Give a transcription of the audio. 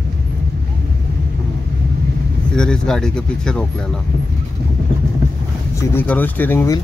इधर इस गाड़ी के पीछे रोक लेना। सीधी करो स्टीयरिंग व्हील।